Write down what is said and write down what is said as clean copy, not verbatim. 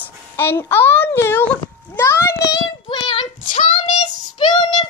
An all-new, non-name brand Thomas Spoon and